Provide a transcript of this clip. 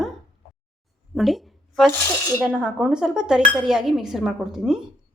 ನೋಡಿ, ಫಸ್ಟ್ ಇದನ್ನು ಹಾಕ್ಕೊಂಡು ಸ್ವಲ್ಪ ತರಿ ತರಿಯಾಗಿ ಮಿಕ್ಸರ್ ಮಾಡ್ಕೊಡ್ತೀನಿ.